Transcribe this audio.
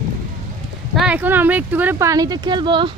তা এখন আমরা একটু করে পানিতে খেলবো।